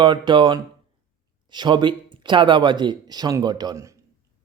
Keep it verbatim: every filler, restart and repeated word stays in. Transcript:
সবই চাঁদাবাজি সংগঠন।